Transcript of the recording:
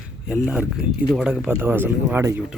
எல்லாம் இருக்குது. இது வடக்கு பார்த்த வாசலுக்கு வாடகைக்கு விட்டு.